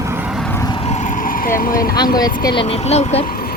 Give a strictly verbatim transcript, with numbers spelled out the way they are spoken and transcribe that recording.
त्यामुळे आंघोळ्याच केल्या नाहीत लवकर.